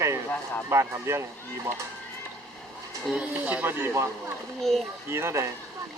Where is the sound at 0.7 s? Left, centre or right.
Right.